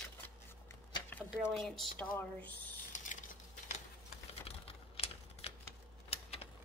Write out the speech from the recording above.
A Brilliant Stars.